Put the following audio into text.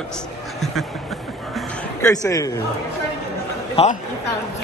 Gracie. Huh?